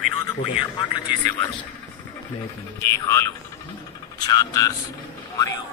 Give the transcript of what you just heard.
వినోదపు ఏర్పాట్లు చేసేవారు. ఈ హాలు చార్టర్స్ మరియు.